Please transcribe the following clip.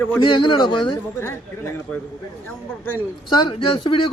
നീ എങ്ങനെയാണോ പോയത്? Sir, just video.